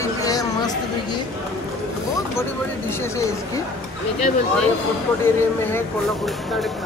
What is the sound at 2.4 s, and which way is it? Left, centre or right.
Speech, centre.